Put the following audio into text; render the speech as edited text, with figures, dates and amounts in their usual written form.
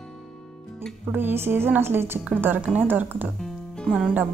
ఇప్పుడు ఈ సీజన్ అసలు ఈ చిక్కుడు దొరకనే దొరకదు. మనం.